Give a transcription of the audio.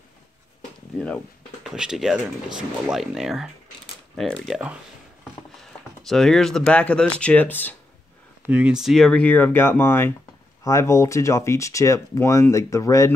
You know, push together and get some more light in there. There we go. So here's the back of those chips. You can see over here I've got my high voltage off each chip. One, like the red.